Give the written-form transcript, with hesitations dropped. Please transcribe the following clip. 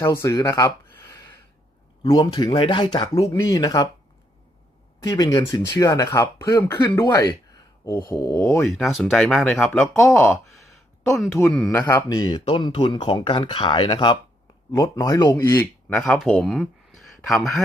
ช่าซื้อนะครับ รวมถึงรายได้จากลูกหนี้นะครับ ที่เป็นเงินสินเชื่อนะครับ เพิ่มขึ้นด้วย โอ้โห น่าสนใจมากเลยครับ แล้วก็ ต้นทุนนะครับ นี่ต้นทุนของการขายนะครับ ลดน้อยลงอีกนะครับผม ทำให้